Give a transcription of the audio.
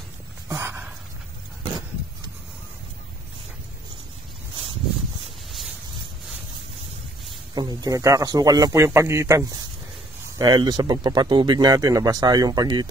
Medyo nagkakasukal na po yung pagitan. Dahil sa pagpapatubig natin, nabasa yung pagitan.